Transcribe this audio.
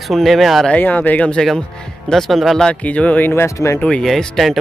सुनने में आ रहा है यहाँ पे कम से कम 10-15 लाख की जो इन्वेस्टमेंट हुई है इस टेंट।